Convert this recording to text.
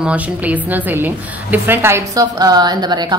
Promotion, placement selling, different types of എന്താ പറയുക.